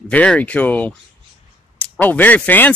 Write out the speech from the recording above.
Very cool. Oh, very fancy.